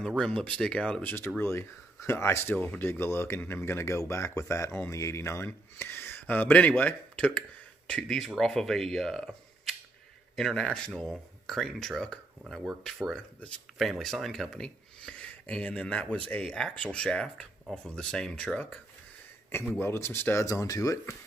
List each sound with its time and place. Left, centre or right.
0.2 s speech: centre
1.0 s speech: left
1.4 s speech: left
2.5 s speech: left
6.2 s speech: left; by 9.3 s centre
10.3 s speech: centre
19.8 s speech: left
20.4 s speech: left